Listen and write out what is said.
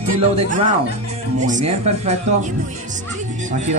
Below the ground. Muy bien, perfecto. Aquí.